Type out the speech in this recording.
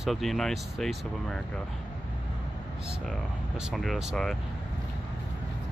Of the United States of America. So that's on the other side.